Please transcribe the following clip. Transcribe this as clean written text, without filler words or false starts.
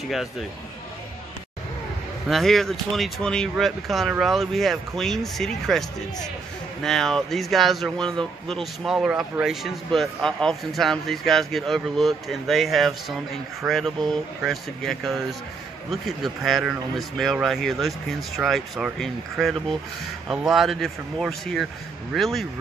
You guys do. Now here at the 2020 Repticon in Raleigh, we have Queen City Cresteds. Now, these guys are one of the little smaller operations, but oftentimes these guys get overlooked, and they have some incredible crested geckos. Look at the pattern on this male right here. Those pinstripes are incredible. A lot of different morphs here. Really,